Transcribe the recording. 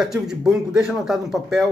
Aplicativo de banco, deixa anotado no papel.